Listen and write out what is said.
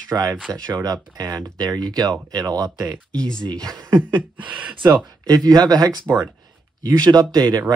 Drive that showed up, and there you go. It'll update. Easy. So if you have a HexBoard, you should update it right.